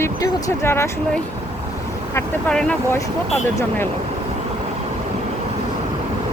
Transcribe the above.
লিফটে হচ্ছে যারা আসলে হাঁটতে পারে না, বয়স্ক, তাদের জন্য এলো।